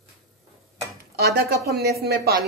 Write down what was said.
आधा कप हमने इसमें पानी।